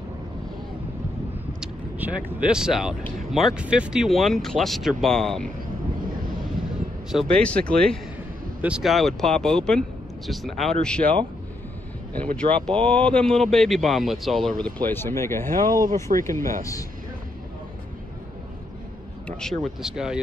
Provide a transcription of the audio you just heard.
Check this out. Mark 51 cluster bomb. So basically, this guy would pop open. It's just an outer shell. And it would drop all them little baby bomblets all over the place and make a hell of a freaking mess. Not sure what this guy